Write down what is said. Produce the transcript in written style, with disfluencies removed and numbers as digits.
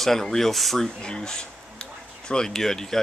Real fruit juice. It's really good. You guys.